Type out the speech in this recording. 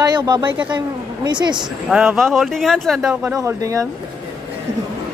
Tayo, babay ka kay Mrs. Ba, holding hands lang daw ko, no? Holding hands.